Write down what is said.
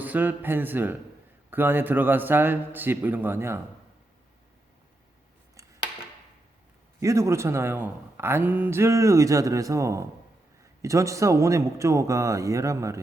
쓸 pencil, 그 안에 들어가 쌀 집 이런 거 아니야? 얘도 그렇잖아요. 앉을 의자들에서 이 전치사 on의 목적어가 얘란 말이에요.